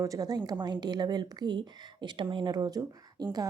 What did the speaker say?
రోజు కదా, ఇంకా మా ఇంటి ఇలవేల్పుకి ఇష్టమైన రోజు. ఇంకా.